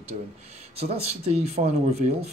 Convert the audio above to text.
Doing. So that's the final reveal.